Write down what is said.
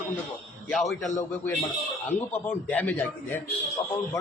ಯಾವ ಹೋಟೆಲ್ ಹೋಗ್ಬೇಕು, ಏನು ಮಾಡೋದು? ಹಂಗೂ ಪಾಪ ಅವ್ನು ಡ್ಯಾಮೇಜ್ ಆಗಿದೆ. ಪಾಪ ಅವ್ನು.